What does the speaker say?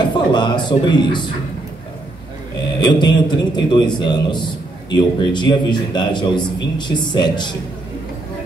Falar sobre isso. Eu tenho 32 anos e eu perdi a virgindade aos 27.